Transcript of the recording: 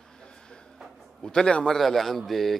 وطلع مرة لعندي.